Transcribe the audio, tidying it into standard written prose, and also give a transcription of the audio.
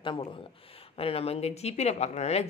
தான் போடுவாங்க. ஆனால் நம்ம இங்கே ஜிபியில் பார்க்குறதுனால.